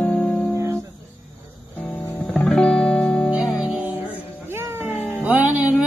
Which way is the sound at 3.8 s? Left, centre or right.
Right.